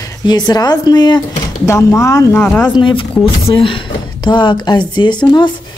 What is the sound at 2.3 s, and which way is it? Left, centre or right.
Speech, centre.